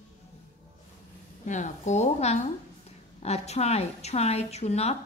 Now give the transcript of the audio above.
Cố gắng, try to not.